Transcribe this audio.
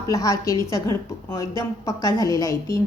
आपला हा केळीचा घड एकदम पक्का झालेला आहे. 3.